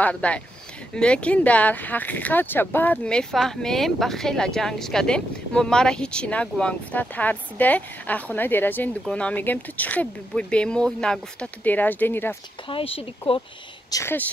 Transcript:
Овардай, лекин дар ҳақиқатча баъд мефаҳмем. Ба хела ҷангш кардем. Мо мара ҳичи нагӯван гуфта тарсида, хонаи день рождения дугона мегӯем: ту чӣ хел бемоҳ нагуфта ту день рождения рафтӣ, кай шуди кор, чӣ хел?